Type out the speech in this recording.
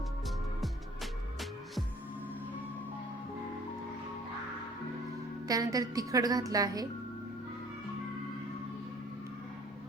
त्यानंतर तिखट घातलं आहे.